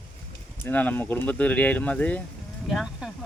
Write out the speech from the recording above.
ஏன்னா நம்ம குடும்பத்துக்கு ரெடி ஆகிடுமா அது?